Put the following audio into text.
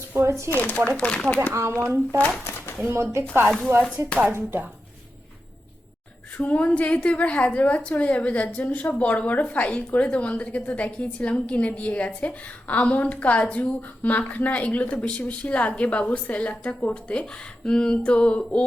করেছি, এরপরে করতে হবে আমন্ডটা, এর মধ্যে কাজু আছে, কাজুটা। সুমন যেহেতু এবার হায়দ্রাবাদ চলে যাবে, যার জন্য সব বড় বড় ফাইল করে তোমাদেরকে তো দেখিয়েছিলাম কিনে দিয়ে গেছে। আমন্ড, কাজু, মাখনা এগুলো তো বেশি বেশি লাগে বাবুর সেরেলাকটা করতে। তো ও।